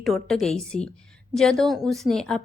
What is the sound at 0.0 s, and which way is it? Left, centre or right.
A woman's voice, centre.